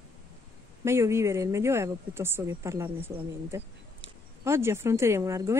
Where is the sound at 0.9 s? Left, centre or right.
Centre.